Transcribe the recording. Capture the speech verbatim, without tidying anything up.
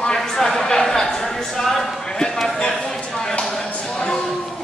Turn your side, turn your side. You're ahead by four points, Ryan.